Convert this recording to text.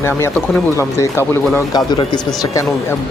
আমি এতক্ষণে বুঝলাম যে কাবুলি পোলাও, গাজর আর কিশমিশটা কেন।